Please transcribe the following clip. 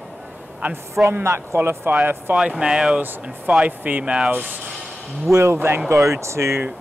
And from that qualifier, 5 males and 5 females will then go to